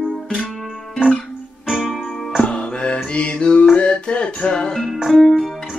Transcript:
雨に濡れてた。